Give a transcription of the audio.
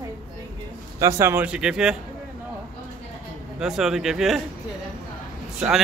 That's how much they give you? That's all they give you? So, and